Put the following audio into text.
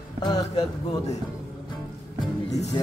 Ах, как годы летят.